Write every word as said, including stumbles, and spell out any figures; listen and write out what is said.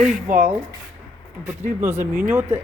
Цей вал потрібно замінювати.